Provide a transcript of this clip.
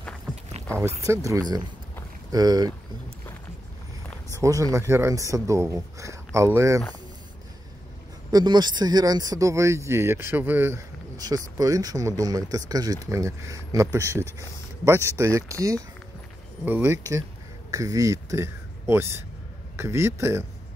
А ось це, друзі, схоже на герань садову. Але я думаю, що це герань садова і є. Якщо ви щось по-іншому думаєте, скажіть мені, напишіть. Бачите, які великі квіти. Ось квіти.